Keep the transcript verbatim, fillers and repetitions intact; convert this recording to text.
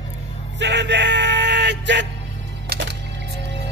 Salam.